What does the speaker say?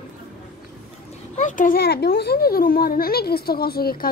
L'altra sera abbiamo sentito un rumore, non è che sto coso che cade.